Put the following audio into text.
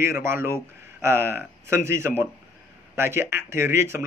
របស់លោកស៊ិនស៊ីសមុទ្រ ដែលជាអធិរាជ។